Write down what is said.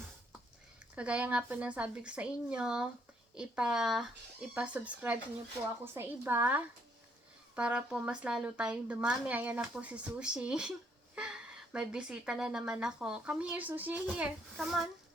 Kagaya nga po ng sabi ko sa inyo, ipa-subscribe niyo po ako sa iba para po mas lalo tayong dumami. Ayan na po si Sushi. May bisita na naman ako. Come here, Sushi. Here. Come on.